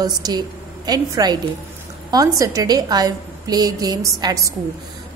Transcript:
Thursday and Friday. On Saturday I play games at school.